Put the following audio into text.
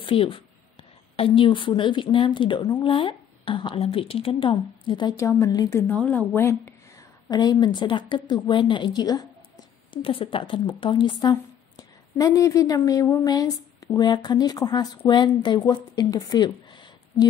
Field. Nhiều phụ nữ Việt Nam thì đội nón lá, họ làm việc trên cánh đồng. Người ta cho mình liên từ nối là when. Ở đây mình sẽ đặt cái từ when này ở giữa. Chúng ta sẽ tạo thành một câu như sau. Many Vietnamese women wear conical hats when they work in the field. Nhiều